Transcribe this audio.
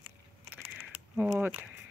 Вот.